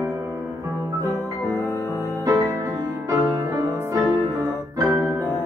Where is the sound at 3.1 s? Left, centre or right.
Right.